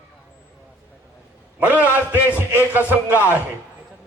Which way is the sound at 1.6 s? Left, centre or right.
Right.